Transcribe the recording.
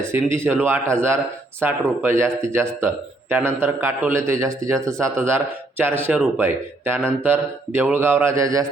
सिंधी सेलू 8060 रुपये जास्तीत जास्त. त्यानंतर काटोल येथे जास्तीत जास्त 7400 रुपये. त्यानंतर देऊळगाव राजा जास्तीत.